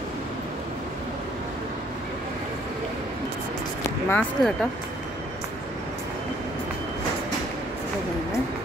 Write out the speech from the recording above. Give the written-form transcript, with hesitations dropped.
Mask കേട്ടോ.